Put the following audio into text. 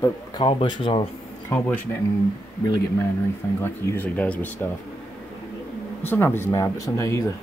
But Kyle Busch didn't really get mad or anything like he usually does with stuff. Well, sometimes he's mad, but sometimes he's a